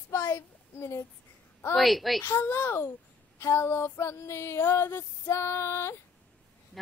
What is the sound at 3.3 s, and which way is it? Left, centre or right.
A woman's voice, left.